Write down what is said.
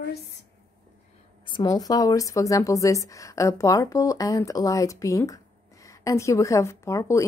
Small flowers, for example, this purple and light pink. And here we have purple.